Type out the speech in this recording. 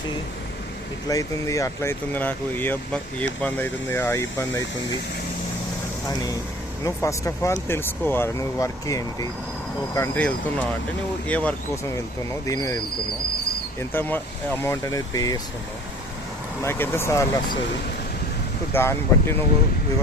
ఇట్లయితుంది, అట్లయితుంది, నాకు ఏ ఇబ్బంది అవుతుంది, ఆ ఇబ్బంది అవుతుంది అని నువ్వు first of all తెలుసుకోవాలి. నువ్వు వర్క్ ఏంటి, నువ్వు కంట్రీ వెళ్తున్నావు అంటే నువ్వు ఏ వర్క్ కోసం వెళ్తున్నావు, దేని మీద వెళ్తున్నావు, ఎంత అమౌంట్ అనేది పే చేస్తున్నావు, నాకు ఎంత సాలరీ వస్తుంది. సో దాన్ని బట్టి నువ్వు.